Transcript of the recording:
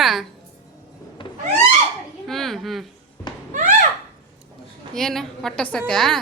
ಹ್ಞೂ ಹ್ಞೂ ಏನು ಹೊಟ್ಟಸ್ತೈತ್ಯಾ?